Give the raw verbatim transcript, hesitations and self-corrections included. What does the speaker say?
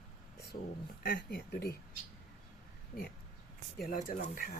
ซูม อ่ะ เนี่ย ดูดิ เนี่ย เดี๋ยวเราจะลองทา